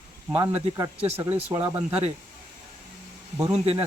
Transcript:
मान नदीकाठचे सगळे 16 बंधारे भरून देण्यास.